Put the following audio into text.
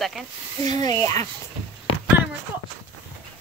Second. Yeah. I'm recording.